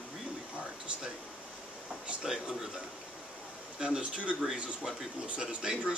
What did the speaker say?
Really hard to stay under that. And this 2 degrees is what people have said is dangerous.